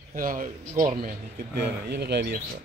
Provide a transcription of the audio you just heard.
Gourmet كدير هي الغالية.